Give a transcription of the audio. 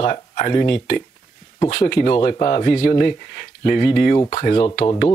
à l'unité. Pour ceux qui n'auraient pas visionné les vidéos présentant d'autres